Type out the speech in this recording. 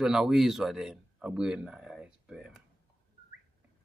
Wena uyizwa lena, abuye naye, hayi sibhema.